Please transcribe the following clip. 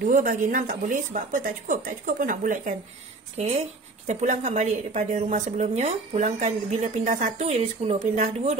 2 bagi 6 tak boleh sebab apa? Tak cukup. Tak cukup pun nak bulatkan. Okey, kita pulangkan balik daripada rumah sebelumnya. Pulangkan bila pindah 1 jadi 10, pindah 2.